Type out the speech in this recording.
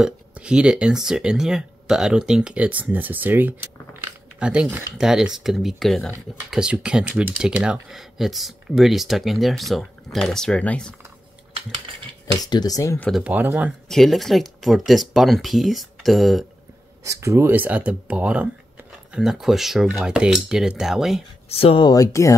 Heated insert in here, but I don't think it's necessary. I think that is gonna be good enough because you can't really take it out. It's really stuck in there, so that is very nice. Let's do the same for the bottom one. Okay, it looks like for this bottom piece, the screw is at the bottom. I'm not quite sure why they did it that way. So again,